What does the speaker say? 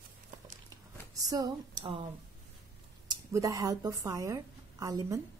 So, with the help of fire element.